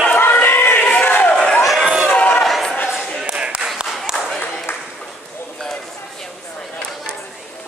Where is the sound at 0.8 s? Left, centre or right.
Left.